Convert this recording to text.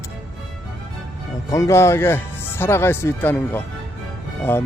건강하게 살아갈 수 있다는 거.